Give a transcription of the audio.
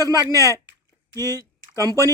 मागणी आहे की कंपनी.